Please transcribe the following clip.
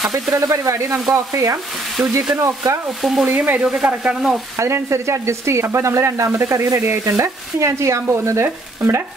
അപ്പോൾ ഇത്രയുള്ള പരിപാടി നമുക്ക് ഓഫ് ചെയ്യാം. രുചിയൊക്കെ നോക്കുക, ഉപ്പും പുളിയും എരിവൊക്കെ കറക്റ്റാണെന്ന് നോക്കുക, അതിനനുസരിച്ച് അഡ്ജസ്റ്റ് ചെയ്യാം. അപ്പോൾ നമ്മൾ രണ്ടാമത്തെ കറി റെഡി ആയിട്ടുണ്ട്. ഞാൻ ചെയ്യാൻ പോകുന്നത് നമ്മുടെ